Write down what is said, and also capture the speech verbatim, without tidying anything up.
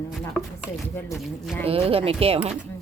เนาะเสืออยู่เพื่อนหลุม เออเฮือนไม่แก้วฮะ